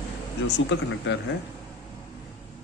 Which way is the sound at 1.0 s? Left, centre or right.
Left.